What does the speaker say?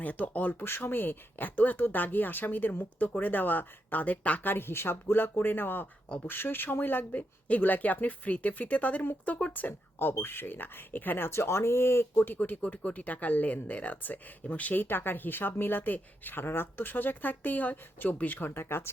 এত অল্প সময়ে এত এত দাগি আসামিদের মুক্ত করে দেওয়া, তাদের টাকার হিসাবগুলা করে নেওয়া অবশ্যই সময় লাগবে। এগুলা কি আপনি ফ্রিতে ফ্রিতে তাদের মুক্ত করছেন? অবশ্যই না। এখানে আছে অনেক কোটি কোটি কোটি কোটি টাকার লেনদেন আছে এবং সেই টাকার হিসাব মিলাতে সারা রাত তো সজাগ থাকতেই হয়, 24 ঘন্টা কাজ।